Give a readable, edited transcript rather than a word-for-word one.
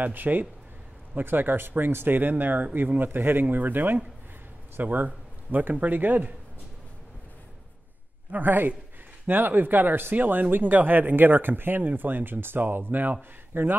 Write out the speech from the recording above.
Bad shape. Looks like our spring stayed in there even with the hitting we were doing. So we're looking pretty good. All right, now that we've got our seal in, we can go ahead and get our companion flange installed. Now, you're not